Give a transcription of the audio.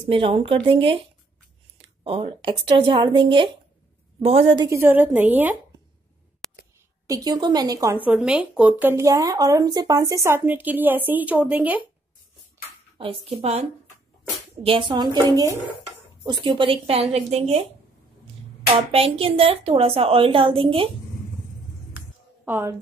इसमें राउंड कर देंगे और एक्स्ट्रा झाड़ देंगे, बहुत ज़्यादा की ज़रूरत नहीं है। टिक्कियों को मैंने कॉर्नफ्लोर में कोट कर लिया है और हम इसे 5 से 7 मिनट के लिए ऐसे ही छोड़ देंगे। और इसके बाद गैस ऑन करेंगे, उसके ऊपर एक पैन रख देंगे और पैन के अंदर थोड़ा सा ऑयल डाल देंगे और।